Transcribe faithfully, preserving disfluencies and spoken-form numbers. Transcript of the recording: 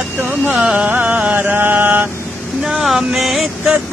तुम्हारा नाम।